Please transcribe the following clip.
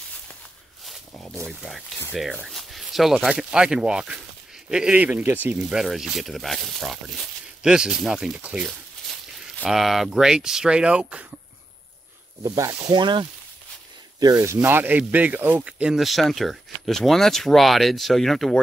All the way back to there. So look, I can walk. It even gets even better as you get to the back of the property. This is nothing to clear. Great straight oak. The back corner. There is not a big oak in the center. There's one that's rotted, so you don't have to worry.